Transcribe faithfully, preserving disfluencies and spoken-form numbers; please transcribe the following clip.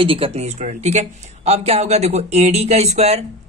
दिक्कत नहीं स्टूडेंट, ठीक है। अब क्या होगा, देखो एडी का स्क्वायर।